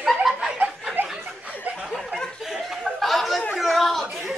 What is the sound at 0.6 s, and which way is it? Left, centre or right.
Chuckle, right.